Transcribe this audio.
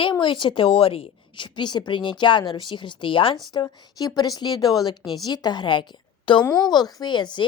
Підтримуються теорії, що після прийняття на Русі християнства їх переслідували князі та греки. Тому волхви.